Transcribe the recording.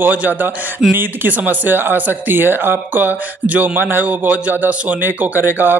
बहुत ज़्यादा नींद की समस्या आ सकती है। आपका जो मन है वो बहुत ज़्यादा सोने को करेगा।